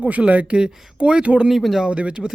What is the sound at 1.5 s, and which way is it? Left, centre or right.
Speech, centre.